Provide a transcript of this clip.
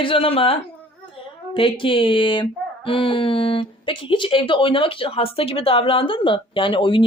Televizyona mı? Peki. Peki hiç evde oynamak için hasta gibi davrandın mı? Yani oyun